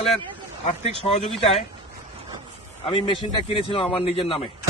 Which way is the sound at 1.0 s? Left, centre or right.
Centre.